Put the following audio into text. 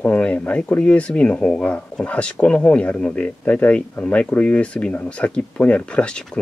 このね、マイクロ USB の方が、この端っこの方にあるので、だいたいマイクロ USB の先っぽにあるプラスチック。